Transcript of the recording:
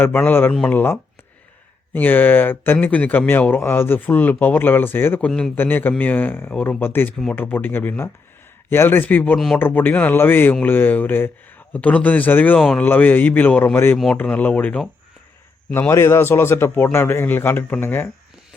பேனலை ரன் பண்ணலாம். நீங்கள் தண்ணி கொஞ்சம் கம்மியாக வரும். அதாவது ஃபுல் பவரில் வேலை செய்யாது, கொஞ்சம் தண்ணியை கம்மியாக வரும். 10 HP motor போட்டிங்க அப்படின்னா. 7.5 HP motor போட்டிங்கன்னா நல்லாவே உங்களுக்கு ஒரு 95% நல்லாவே ஈபியில் ஓடுற மாதிரி மோட்ரு நல்லா ஓடிடும். இந்த மாதிரி ஏதாவது சோலார் செட்டப் போடணும் அப்படி எங்களுக்கு கான்டாக்ட் பண்ணுங்கள்.